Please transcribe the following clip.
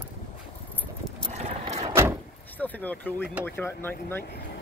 Still think they were cool even though they came out in 1990.